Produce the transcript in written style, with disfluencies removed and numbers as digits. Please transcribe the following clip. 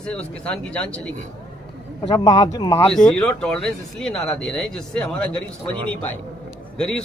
से उस किसान की जान चली गई। अच्छा, महादेव जीरो टॉलरेंस इसलिए नारा दे रहे हैं जिससे हमारा गरीब समझ ही नहीं पाए। गरीब।